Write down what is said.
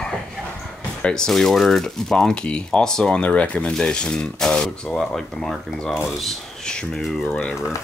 All right, so we ordered Bonky, also on the recommendation of, looks a lot like the Mark Gonzalez Shmoo or whatever.